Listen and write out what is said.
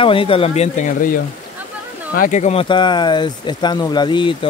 Está bonito el ambiente en el río. Ah, que como está nubladito.